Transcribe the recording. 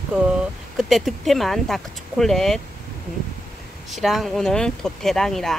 그때 득템한 다크 초콜릿 시랑 오늘 도테랑이랑.